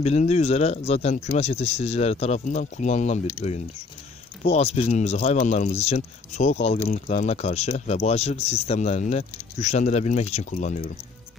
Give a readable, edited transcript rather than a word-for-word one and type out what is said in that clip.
Bilindiği üzere zaten kümes yetiştiricileri tarafından kullanılan bir öğündür. Bu aspirinimizi hayvanlarımız için soğuk algınlıklarına karşı ve bağışıklık sistemlerini güçlendirebilmek için kullanıyorum.